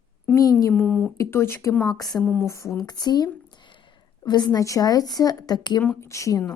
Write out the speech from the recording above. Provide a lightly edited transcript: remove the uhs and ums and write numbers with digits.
Мінімуму і точки максимуму функції визначаються таким чином.